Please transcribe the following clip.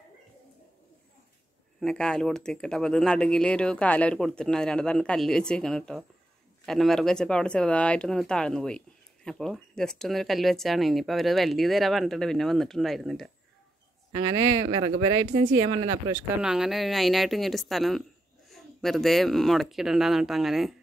അങ്ങനെ കാല് കൊടുത്തേക്കട്ടോ. അപ്പോൾ അത് നടുകിലൊരു കാലവർ കൊടുത്തിട്ടുണ്ട്, അതിനകത്താണ് കല്ല് വെച്ചേക്കണം കേട്ടോ. കാരണം വിറക് വെച്ചപ്പോൾ അവിടെ ചെറുതായിട്ടൊന്ന് താഴ്ന്നു പോയി. അപ്പോൾ ജസ്റ്റ് ഒന്നൊരു കല്ല് വെച്ചാണ്. ഇനിയിപ്പോൾ അവർ വെൽഡ് ചെയ്ത് തരാൻ പറഞ്ഞിട്ടുണ്ട്, പിന്നെ വന്നിട്ടുണ്ടായിരുന്നില്ല. അങ്ങനെ വിറക് പെരായിട്ട് ഞാൻ ചെയ്യാൻ പറഞ്ഞത്. അപ്പോൾ കാരണം അങ്ങനെ അതിനായിട്ട് ഇനിയൊരു സ്ഥലം വെറുതെ മുടക്കിയിടണ്ടെന്ന് കേട്ടോ. അങ്ങനെ.